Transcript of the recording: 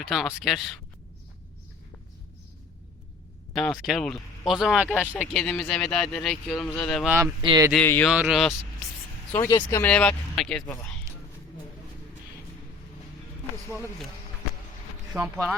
Bir tane asker. Bir tane asker burada. O zaman arkadaşlar, kedimize veda ederek yolumuza devam ediyoruz. Son kez kameraya bak. Son kez baba. Ismarla bize. Şu an param.